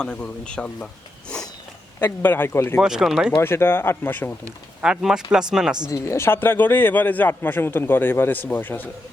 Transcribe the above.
মানে গরু ইনশাআল্লাহ একবার হাই কোয়ালিটি। বয়স কেমন ভাই? বয়স এটা 8 মাসের মতন। 8 মাস প্লাস মাইনাস। জি, সাতটা গড়ে এবারে যে 8 মাসের মতন গড়ে এবারে বয়স আছে।